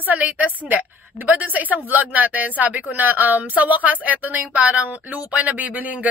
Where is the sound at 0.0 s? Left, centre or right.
Right.